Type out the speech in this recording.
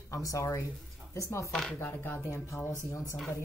I'm sorry. This motherfucker got a goddamn policy on somebody.